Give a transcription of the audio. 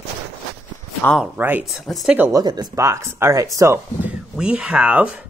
All right, let's take a look at this box. All right, so we have